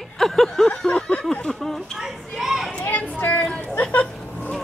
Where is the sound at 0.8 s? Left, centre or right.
Centre.